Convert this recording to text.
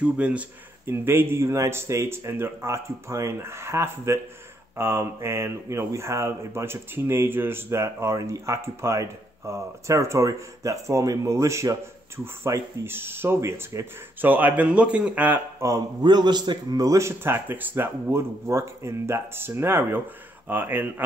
Cubans invade the United States and they're occupying half of it. And, you know, we have a bunch of teenagers that are in the occupied territory that form a militia to fight the Soviets. Okay, so I've been looking at realistic militia tactics that would work in that scenario, and